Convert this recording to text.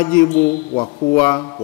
Wajibu wa kuwa.